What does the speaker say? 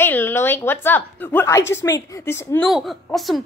Hey, Ludwig, what's up? Well, I just made this new awesome